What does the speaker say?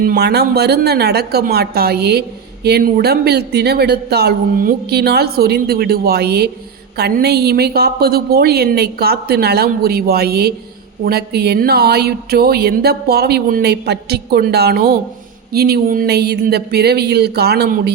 மனம் வருந்த நடக்க மாட்டாயே. என் உடம்பில் தினவெடுத்தால் உன் மூக்கினால் சொரிந்து விடுவாயே. கண்ணை இமை காப்பது போல் என்னை காத்து நலம் புரிவாயே. உனக்கு என்ன ஆயிற்றோ? எந்த பாவி உன்னை பற்றி கொண்டானோ? இனி உன்னை இந்த பிறவியில் காண முடியும்.